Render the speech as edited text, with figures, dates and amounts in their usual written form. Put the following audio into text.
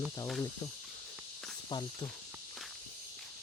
Ano tawag nito? Espalto.